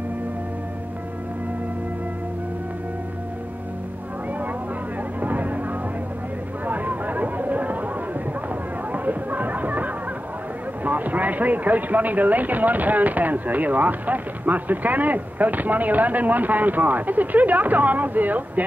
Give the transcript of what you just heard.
Master Ashley, coach money to Lincoln, £1.10, sir. Here you are. Master Tanner, coach money to London, £1.5. Is it true Dr. Arnold's ill?